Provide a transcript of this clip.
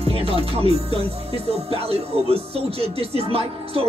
Hands on Tommy guns. This a ballad of a soldier. This is my story.